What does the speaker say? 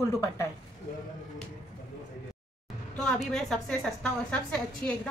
Full दुपट्टा है। तो अभी मैं सबसे सस्ता और सबसे अच्छी एकदम।